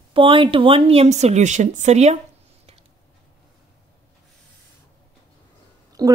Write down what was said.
0.1 M solution. சரியா?